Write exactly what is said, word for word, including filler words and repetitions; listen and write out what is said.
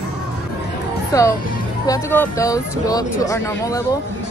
So we have to go up those to go up to our normal level.